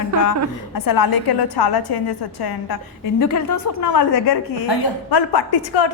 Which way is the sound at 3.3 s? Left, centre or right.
Left.